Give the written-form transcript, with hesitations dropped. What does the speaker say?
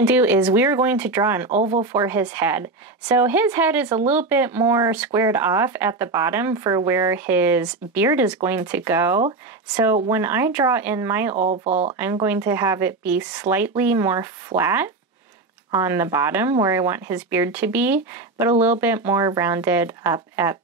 Do is we are going to draw an oval for his head. So his head is a little bit more squared off at the bottom for where his beard is going to go. So when I draw in my oval, I'm going to have it be slightly more flat on the bottom where I want his beard to be, but a little bit more rounded up at